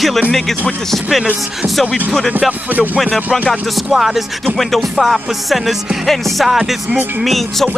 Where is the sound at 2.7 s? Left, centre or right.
Right.